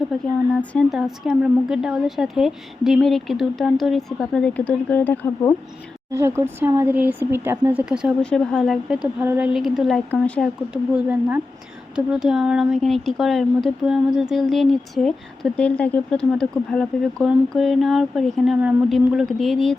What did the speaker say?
সবাই কেমন আছেন? তো আজকে আমরা মুগের ডাউলের সাথে ডিমের একটি দুর্দান্ত রেসিপি আপনাদেরকে তৈরি করে দেখাবো। আশা করছি আমাদের এই রেসিপিটা আপনাদের কাছে অবশ্যই ভালো লাগবে। তো ভালো লাগলে কিন্তু like, comment, share করতে ভুলবেন না। তো প্রথমে আমরা এখানে একটি কড়াইয়ের মধ্যে পরিমাণ মতো তেল দিয়ে নিচ্ছে। তো তেলটাকে প্রথমত খুব ভালোভাবে গরম করে নেওয়ার পর এখানে আমরা ডিমগুলোকে দিয়ে দিয়েছি।